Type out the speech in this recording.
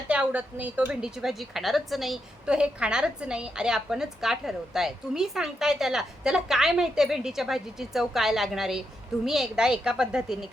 ते आवडत नाही, तो भेंडीची भाजी खाणारच नाही, तो हे खाणारच नाही. अरे आपणच का ठरवताय? तुम्ही सांगताय त्याला, त्याला काय माहिती आहे भेंडीच्या भाजीची चव काय लागणार आहे? तुम्ही एकदा एका पद्धतीने.